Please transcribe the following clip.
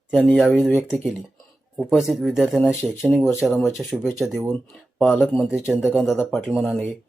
त्यांनी यावेळी व्यक्त केली. उपस्थित विद्यार्थ्यांना शैक्षणिक वर्षारंभाच्या शुभेच्छा देऊन पालकमंत्री चंद्रकांतदादा पाटील म्हणाले.